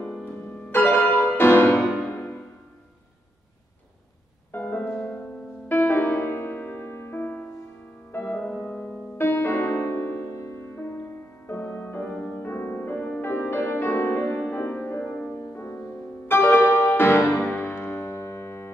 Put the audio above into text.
(no speech)